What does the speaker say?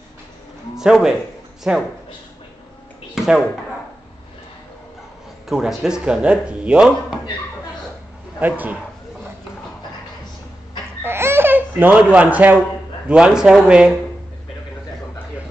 Seu bé, seu. Seu. Cauràs d'esquena, tio. Aquí. No, Joan, seu. Joan, seu bé.